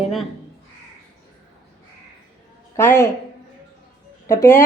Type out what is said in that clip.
ना काय टप्या.